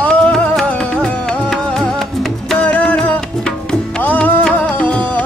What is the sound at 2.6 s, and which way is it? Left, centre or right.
Music, centre.